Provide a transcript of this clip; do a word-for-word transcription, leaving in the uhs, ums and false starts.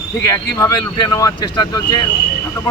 ঠিক একইভাবে লুটে নেওয়ার চেষ্টা চলছে। এত বড়।